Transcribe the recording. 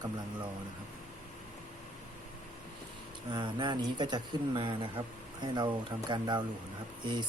กำลังรอนะครับ หน้านี้ก็จะขึ้นมานะครับ ให้เราทำการดาวน์โหลดนะครับ